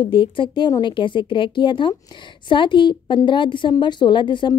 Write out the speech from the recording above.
देख सकते हैं उन्होंने कैसे क्रैक किया था। साथ ही 15 दिसंबर, 16 दिसंबर।